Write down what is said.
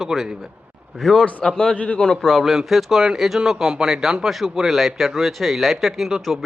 করে দিবে। ভিউয়ার্স, আপনারা যদি কোনো প্রবলেম ফেস করেন, এজন্য কোম্পানির ডান পাশে উপরে লাইভ চ্যাট রয়েছে। এই লাইভ চ্যাট কিন্তু 24